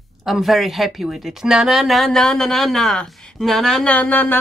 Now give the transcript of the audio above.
I'm very happy with it. Na na na na na na na na na na na na.